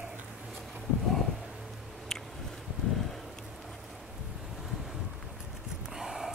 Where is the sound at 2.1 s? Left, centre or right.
Centre.